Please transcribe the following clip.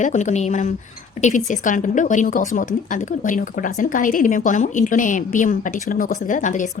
కొన్ని కొన్ని మనం టిఫిన్స్ చేసుకోవాలనుకున్నప్పుడు వరి నూక అవసరం అవుతుంది. అందుకు వరి నూక కూడా రాశాను. కానీ అయితే ఇది మేము కొనము, ఇంట్లోనే బియ్యం పట్టించుకున్న నూక వస్తుంది కదా, దాంతో చేసుకుంటాం.